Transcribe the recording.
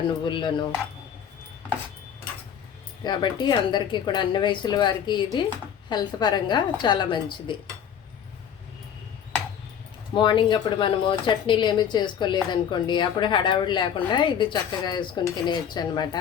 నువ్వుల్లోనూ. కాబట్టి అందరికీ కూడా అన్ని వయసుల వారికి ఇది హెల్త్ పరంగా చాలా మంచిది. మార్నింగ్ అప్పుడు మనము చట్నీలు ఏమీ చేసుకోలేదనుకోండి, అప్పుడు హడావిడి లేకుండా ఇది చక్కగా వేసుకుని తినేయచ్చు అనమాట.